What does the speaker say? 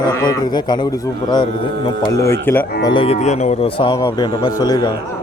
போயிட்டு இருக்குது. கண்ணுக்குட்டி சூப்பராக இருக்குது. இன்னும் பல்லு வைக்கல. பல்லு வைக்கிறதுக்கே இன்னும் ஒரு வருஷம் ஆகும் அப்படின்ற மாதிரி சொல்லியிருக்காங்க.